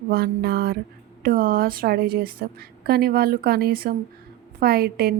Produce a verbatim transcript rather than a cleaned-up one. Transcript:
One hour two hours ready చేస్తాం. కానీ వాళ్ళు కనీసం ఫైవ్ టెన్.